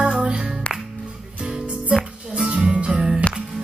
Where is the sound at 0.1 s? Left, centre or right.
Right.